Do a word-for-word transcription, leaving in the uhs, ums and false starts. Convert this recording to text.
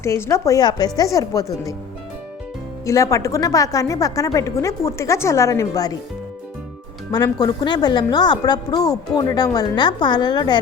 స్టేజ్లో పొయ్యి ఆపేస్తే సరిపోతుంది. ఇలా పట్టుకున్న పాకాన్ని పక్కన పెట్టుకుని పూర్తిగా చల్లారనివ్వాలి. మనం కొనుక్కునే బెల్లంలో అప్పుడప్పుడు ఉప్పు ఉండడం వలన పాలలో.